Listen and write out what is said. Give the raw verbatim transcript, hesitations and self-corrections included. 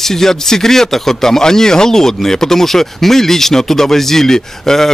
Сидят в секретах вот там, они голодные, потому что мы лично туда возили э,